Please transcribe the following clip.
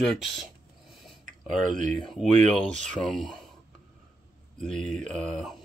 Are the wheels from the